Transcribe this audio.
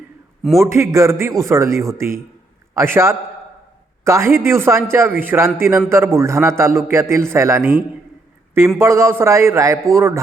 मोठी गर्दी उसळली होती. अशात काही दिवसांच्या विश्रांतीनंतर बुलढाणा तालुक्यातील सैलानी पिंपळगाव सराई, रायपूर.